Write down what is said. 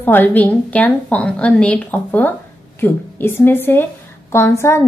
Following can form a net of a cube. इसमें से कौन सा